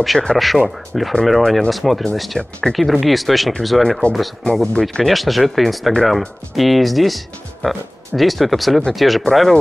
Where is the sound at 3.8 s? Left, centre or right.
Centre.